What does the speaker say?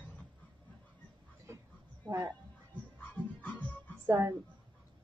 What? Son.